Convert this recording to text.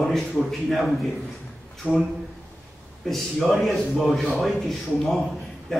ترکی نبوده، چون بسیاری از واژه‌هایی که شما در